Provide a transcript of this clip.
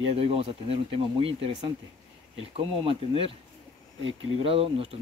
Día de hoy vamos a tener un tema muy interesante, el cómo mantener equilibrado nuestros